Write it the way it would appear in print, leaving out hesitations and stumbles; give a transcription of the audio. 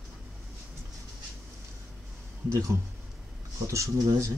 দেখুন কত সুন্দর হয়েছে।